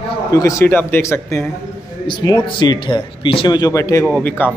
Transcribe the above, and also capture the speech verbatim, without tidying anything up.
क्योंकि सीट आप देख सकते हैं स्मूथ सीट है, पीछे में जो बैठेगा वो भी काफ़ी।